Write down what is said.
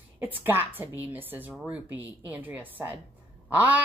It's got to be Mrs. Roopy, Andrea said. I